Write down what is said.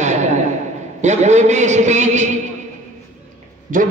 या कोई भी स्पीच जो।